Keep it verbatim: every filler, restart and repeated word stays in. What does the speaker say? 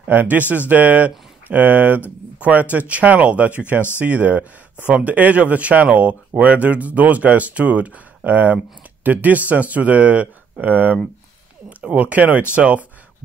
And this is the uh, quite a channel that you can see there. From the edge of the channel where the, those guys stood, um, the distance to the um, volcano itself.